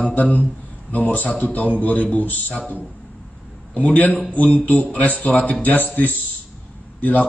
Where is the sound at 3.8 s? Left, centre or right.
Left.